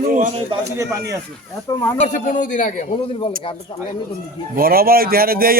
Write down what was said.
এত মানুষ 15 দিন আগে। 15 দিন বলে। বরাবর ধারে দেই।